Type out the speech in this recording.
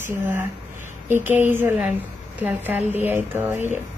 Ciudad. ¿Y qué hizo la alcaldía y todo ello?